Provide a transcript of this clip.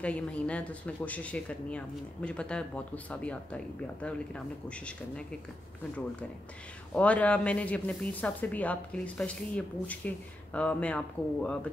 का ये महीना है तो उसमें कोशिश ये करनी है आपने, मुझे पता है बहुत गुस्सा भी आता है, ये भी आता है, लेकिन आपने कोशिश करना है कि कंट्रोल करें। और मैंने जी अपने पीर साहब से भी आपके लिए स्पेशली ये पूछ के मैं आपको।